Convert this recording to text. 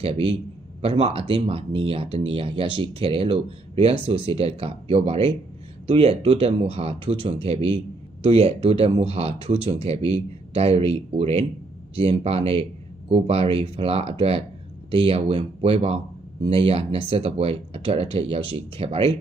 ခဲ့ပြီး ပထမအသင်းမှာ နေရာတနေရာရရှိခဲ့တယ်လို့ Real Sociedad ကပြောပါတယ်။သူ့ရဲ့တိုးတက်မှုဟာထူးချွန်ခဲ့ပြီး Diary Urin ပြင်ပနဲ့ကိုပါရီဖလားအတွက် တရားဝင်ပွဲပေါင်း220ပွဲအထက်အထက်ရောက်ရှိခဲ့ပါတယ်။